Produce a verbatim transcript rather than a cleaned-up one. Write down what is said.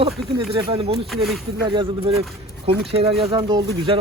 Muhabbeti nedir efendim? Onun için eleştiriler yazıldı, böyle komik şeyler yazan da oldu, güzel.